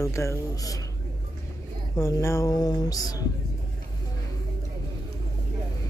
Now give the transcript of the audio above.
Those little gnomes.